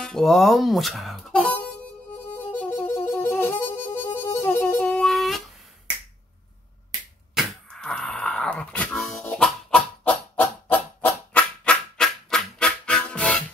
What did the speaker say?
One more time.